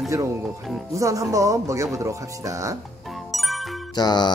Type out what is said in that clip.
간지러운 것 같. 우선 한번 먹여보도록 합시다. 자,